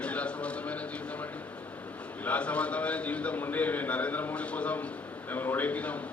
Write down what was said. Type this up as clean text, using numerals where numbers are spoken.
విలాసవంతమైన జీవితం అండి. విలాసవంతమైన జీవితం ఉండే నరేంద్ర మోడీ కోసం మేము రోడెక్కినాం.